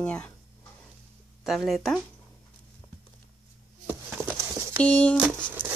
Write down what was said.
Tableta. Y